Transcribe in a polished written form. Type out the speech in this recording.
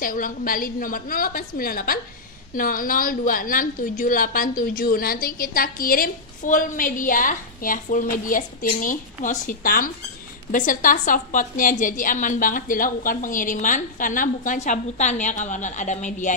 Saya ulang kembali di nomor 0898 0026787. Nanti kita kirim full media ya, full media seperti ini, moss hitam beserta softpotnya. Jadi aman banget dilakukan pengiriman karena bukan cabutan ya kawan, ada media.